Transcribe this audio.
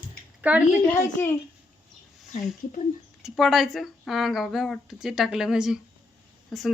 काडपिटी आहे की. आहे की पण. ती पडायचं अंगावर ब्या वाटतं ते टाकलं म्हणजे. असं.